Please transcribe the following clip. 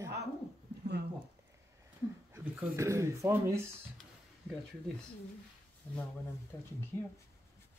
Wow. Because the piriformis got released. And now when I'm touching here,